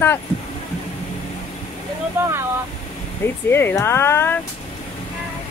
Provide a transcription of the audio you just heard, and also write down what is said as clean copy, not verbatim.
得。你冇幫下我？你自己嚟啦。